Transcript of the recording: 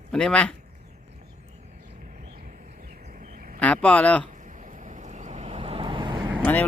มานี่มา หาป้อเร็ว มานี่